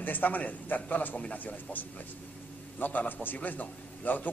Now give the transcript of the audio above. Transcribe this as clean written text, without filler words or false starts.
De esta manera, todas las combinaciones posibles. No todas las posibles, no. Luego tú